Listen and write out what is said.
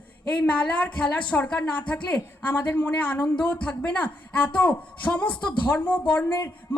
এই মেলার খেলার সরকার না থাকলে আমাদের মনে আনন্দ থাকবে না। এত সমস্ত ধর্ম বর্ণের।